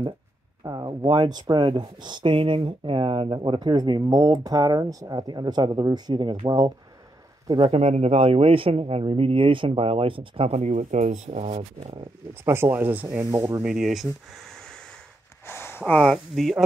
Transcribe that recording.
Widespread staining and what appears to be mold patterns at the underside of the roof sheathing as well. They'd recommend an evaluation and remediation by a licensed company that specializes in mold remediation. The